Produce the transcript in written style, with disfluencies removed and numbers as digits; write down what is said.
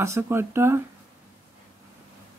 আছে কয়টা?